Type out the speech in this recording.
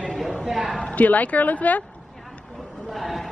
Do you like her, Elizabeth?